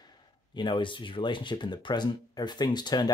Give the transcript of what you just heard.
You know, his relationship in the present, everything's turned